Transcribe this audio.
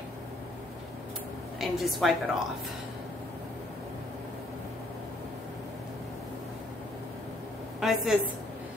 And just wipe it off. It says,